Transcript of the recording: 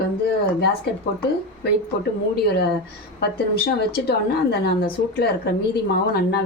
வந்து கேஸ்கெட் போட்டு வெயிட் போட்டு மூடி ஒரு 10 நிமிஷம் வச்சுட்டோன்னா அந்த சூட்டில் இருக்கிற மீதி மாவும் நல்லா.